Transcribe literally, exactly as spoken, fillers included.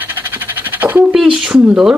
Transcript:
খুবই সুন্দর।